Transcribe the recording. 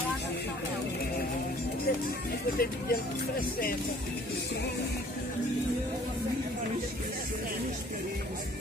Eu tenho dinheiro por 60.